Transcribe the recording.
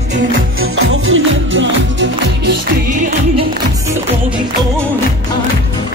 Auf einer Bank, ich stehe an der Kasse oben ohne an.